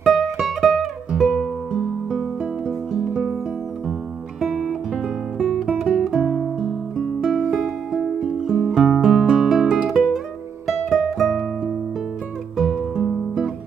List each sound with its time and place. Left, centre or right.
0.0 s music: centre
2.0 s music: centre
4.4 s music: centre
5.7 s guitar: centre
7.6 s music: centre
12.5 s music: centre